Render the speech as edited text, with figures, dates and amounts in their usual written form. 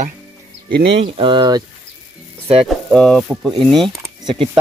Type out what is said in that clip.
Ini saya pupuk ini sekitar.